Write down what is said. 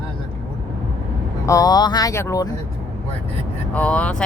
อ๋อ ห่าอยากหล่น ใส่ถุงไว้ อ๋อ ใส